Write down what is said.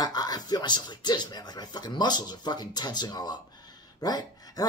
I feel myself like this, man. Like my fucking muscles are fucking tensing all up, right? And